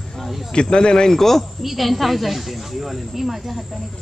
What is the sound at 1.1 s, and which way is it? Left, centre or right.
Speech, centre.